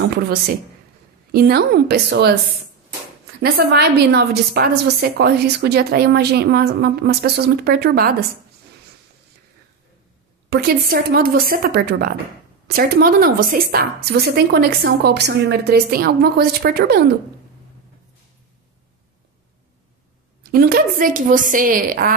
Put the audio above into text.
Por você. E não pessoas. Nessa vibe 9 de espadas, você corre o risco de atrair umas pessoas muito perturbadas. Porque, de certo modo, você tá perturbado. De certo modo, não, você está. Se você tem conexão com a opção de número 3, tem alguma coisa te perturbando. E não quer dizer que você.